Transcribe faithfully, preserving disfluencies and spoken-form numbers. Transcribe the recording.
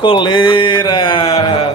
Coleira.